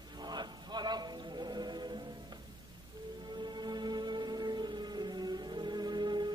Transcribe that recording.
다 살았고.